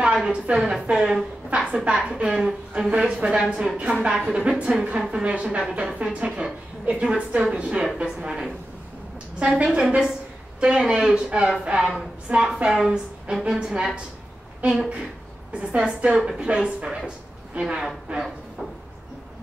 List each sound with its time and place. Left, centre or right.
0.0 s a woman's voice: centre
0.8 s a woman's voice: centre
12.6 s speech: centre
15.6 s a woman's voice: right